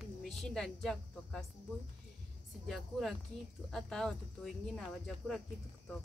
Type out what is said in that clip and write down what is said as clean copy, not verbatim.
Nimeshinda njaa kutoka asubuhi, sijakula kitu, hata hao watoto wengine hawajakula kitu kutoka.